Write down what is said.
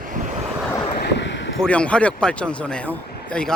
보령 화력발전소네요. 여기가.